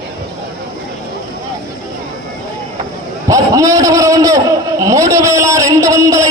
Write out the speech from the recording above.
13వ round 3200.